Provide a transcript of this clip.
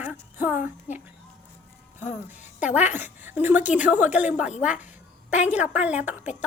ห่อเนี่ย ห่อแต่ว่าเมื่อกี้น้องโมก็ลืมบอกอีกว่า แป้งที่เราปั้นแล้วต้องเอาไปต้ม